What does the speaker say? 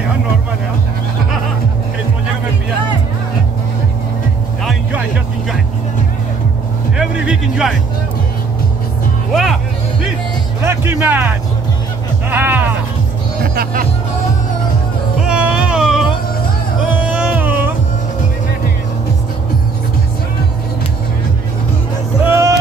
Normal है। कहीं सोचेगा मैं पिया। Yeah, enjoy, just enjoy. Every week enjoy. Wow, this lucky man. Ah. Oh, oh, oh.